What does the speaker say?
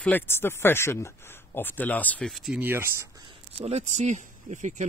Reflects the fashion of the last 15 years. So let's see if we can.